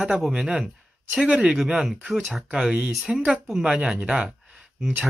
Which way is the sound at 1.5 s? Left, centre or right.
Centre.